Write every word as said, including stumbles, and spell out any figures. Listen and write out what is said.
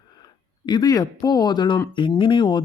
ഇത് എപ്പോൾ ഓതണം, എങ്ങനെ ഓതണം?